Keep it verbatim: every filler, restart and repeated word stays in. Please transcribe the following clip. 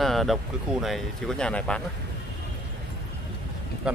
Độc cái khu này chỉ có nhà này bán.